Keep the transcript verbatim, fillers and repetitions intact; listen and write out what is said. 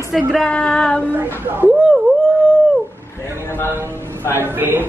Instagram! Woohoo! Kaya namang five K.